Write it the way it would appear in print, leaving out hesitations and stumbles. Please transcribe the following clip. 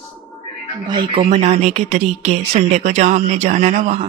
भाई को मनाने के तरीके, संडे को जहाँ हमने जाना ना वहाँ।